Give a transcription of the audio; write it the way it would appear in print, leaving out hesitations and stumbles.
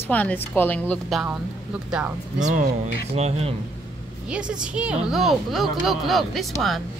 This one is calling, look down, look down. This No, it's not him. Yes, it's him. Look, look, look, look. This one.